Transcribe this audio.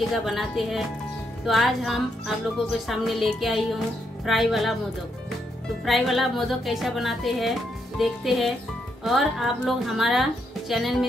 का बनाते हैं। तो आज हम आप लोगों के सामने लेके आई हूँ फ्राई वाला मोदक। तो फ्राई वाला मोदक कैसा बनाते हैं देखते हैं। और आप लोग हमारा चैनल में।